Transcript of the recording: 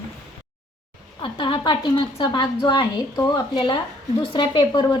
आता हा पाठीमागचा भाग जो आहे तो आपल्याला दुसऱ्या पेपरवर.